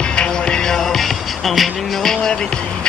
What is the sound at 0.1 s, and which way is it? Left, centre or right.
Music, centre.